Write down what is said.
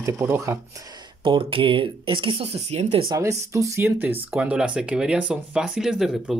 Por hoja. Porque es que eso se siente, ¿sabes? Tú sientes cuando las echeverias son fáciles de reproducir.